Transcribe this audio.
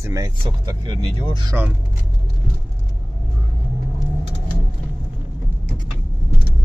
Melyet szoktak jönni gyorsan.